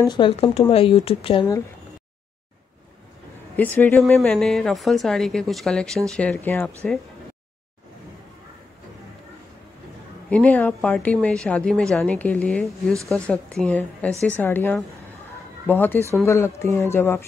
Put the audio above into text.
Friends, welcome to my YouTube channel. इस video में मैंने रफल साड़ी के कुछ कलेक्शन शेयर किए हैं आपसे। इन्हें आप पार्टी में, शादी में जाने के लिए यूज़ कर सकती हैं। ऐसी साड़ियाँ बहुत ही सुंदर लगती हैं जब आप।